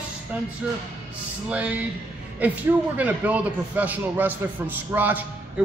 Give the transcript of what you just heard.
Spencer Slade. If you were going to build a professional wrestler from scratch, it